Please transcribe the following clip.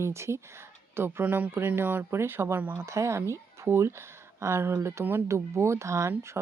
নিয়েছি। তো প্রণাম করে নেওয়ার পরে সবার মাথায় আমি ফুল আর হলো তোমার দুব্বো ধান সব।